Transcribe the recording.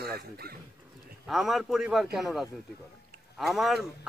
রাজনীতি করে? আমার পরিবার কেন রাজনীতি করে? আমার